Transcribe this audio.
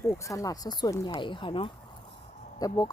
ปลูกสลัดซะส่วนใหญ่ค่ะเนาะ แต่โบ